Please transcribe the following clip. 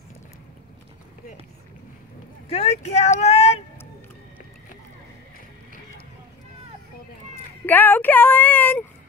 Good, Kellen! Go, Kellen!